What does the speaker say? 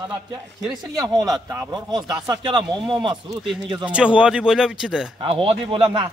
Talabga kelishilgan holatda, Abror, hozir доставка lar muammo emas, u texnika zamonida. Pichoq vodiy bo'ylab ichida. Ha, vodiy bo'ylab narx.